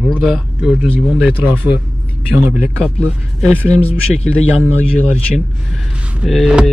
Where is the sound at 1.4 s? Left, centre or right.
Right.